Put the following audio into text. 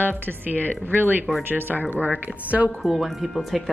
Love to see it. Really gorgeous artwork. It's so cool when people take